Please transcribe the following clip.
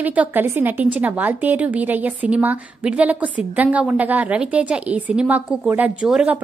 కలిసి నటించిన వాల్తేరు వీరయ్య సినిమా విడుదలకు సిద్ధంగా ఉండగా రవితేజ ఈ సినిమాకు కూడా జోరుగా.